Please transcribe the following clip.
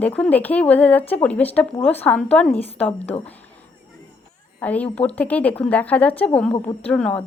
দেখুন, দেখেই বোঝা যাচ্ছে পরিবেশটা পুরো শান্ত আর নিস্তব্ধ। আর এই উপর থেকেই দেখুন দেখা যাচ্ছে ব্রহ্মপুত্র নদ।